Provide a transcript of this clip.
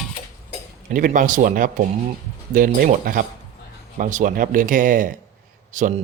อันนี้เป็นบางส่วนนะครับ ผมเดินไม่หมดนะครับ บางส่วนนะครับเดินแค่ ส่วน